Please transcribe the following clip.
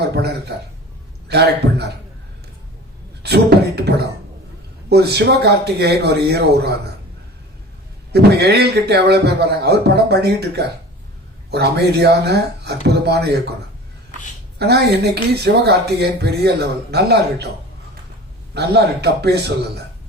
ஒரு படம் எடுத்தார், டைரக்ட் பண்ணார், சூப்பர் ஹிட் படம். ஒரு சிவகார்த்திகேயன் ஒரு ஹீரோ உருவானார். இப்போ எழில் கிட்ட எவ்வளோ பேர் வராங்க, அவர் படம் பண்ணிக்கிட்டு இருக்கார். ஒரு அமைதியான அற்புதமான இயக்குனர். ஆனால் இன்னைக்கு சிவகார்த்திகேயன் பெரிய லெவல், நல்லா இருக்கட்டும், நல்லா இருக்கு, தப்பே சொல்லலை.